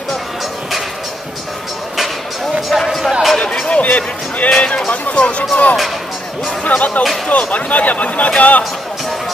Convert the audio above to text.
밀 준비해, 밀 준비해. 10초, 10초. 50초 남았다, 50초. 마지막이야, 마지막이야.